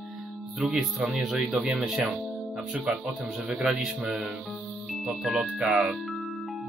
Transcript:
Z drugiej strony, jeżeli dowiemy się na przykład o tym, że wygraliśmy totolotka.